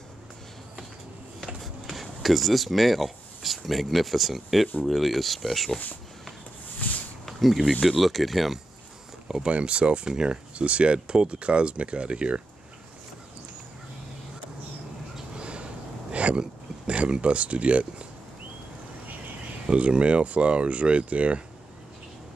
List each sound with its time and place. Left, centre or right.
1.6 s speech: centre
6.8 s a sound: left
7.2 s a sound: centre
7.8 s speech: centre
9.5 s speech: right
10.6 s speech: right
15.3 s a sound: right
17.2 s speech: right
19.6 s speech: right